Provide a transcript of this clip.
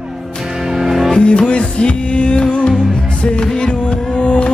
It was you said it all.